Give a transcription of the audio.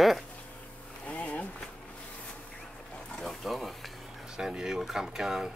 And Deltona, San Diego Comic-Con.